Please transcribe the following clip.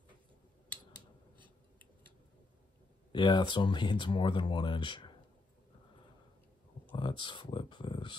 Yeah, so it means more than 1 inch. Let's flip this.